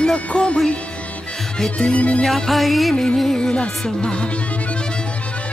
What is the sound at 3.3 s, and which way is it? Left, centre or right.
Music, centre.